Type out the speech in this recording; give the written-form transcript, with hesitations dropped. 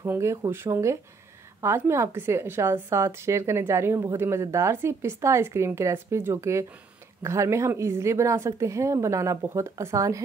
होंगे, खुश होंगे। आज मैं आपके साथ शेयर करने जा रही हूँ बहुत ही मज़ेदार सी पिस्ता आइसक्रीम की रेसिपी, जो कि घर में हम इजीली बना सकते हैं। बनाना बहुत आसान है।